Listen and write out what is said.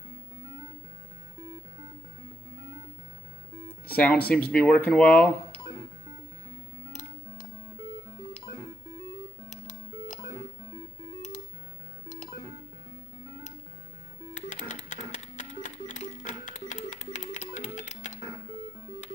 Sound seems to be working well.